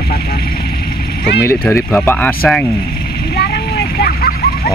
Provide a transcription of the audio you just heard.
Pemilik dari Bapak Aseng. Dilarang.